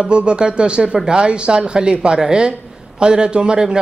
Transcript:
अबू बकर तो सिर्फ 2.5 साल खलीफा रहे। हज़रत उमर इब्न।